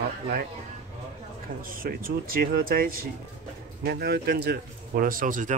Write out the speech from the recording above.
好，来看水珠结合在一起，你看它会跟着我的手指这样。